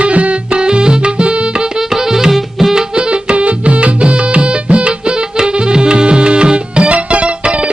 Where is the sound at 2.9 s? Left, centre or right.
Right.